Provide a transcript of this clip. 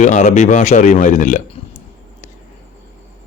അറബി ഭാഷ അറിയുമായിരുന്നില്ല.